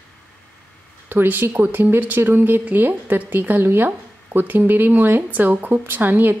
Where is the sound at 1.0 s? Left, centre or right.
Right.